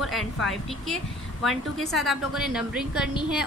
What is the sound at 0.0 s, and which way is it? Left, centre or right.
A woman's voice, centre.